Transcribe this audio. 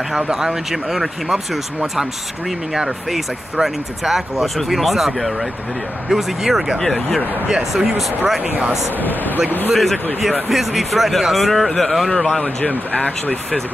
How the Island Gym owner came up to us one time screaming at our face, like threatening to tackle us. Which was months ago, right? The video. It was a year ago. Yeah, a year ago. Yeah, so he was threatening us, like literally physically threatening us. The owner of Island Gym actually physically.